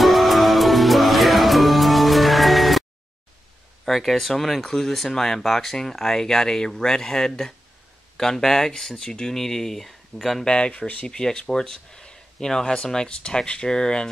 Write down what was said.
Alright guys, so I'm going to include this in my unboxing. I got a Redhead gun bag, since you do need a gun bag for CPXSports. You know, has some nice texture and